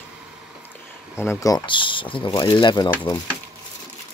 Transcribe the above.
And I think I've got 11 of them.